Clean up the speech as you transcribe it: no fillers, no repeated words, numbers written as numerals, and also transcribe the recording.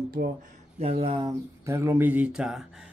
Un po' per l'umidità.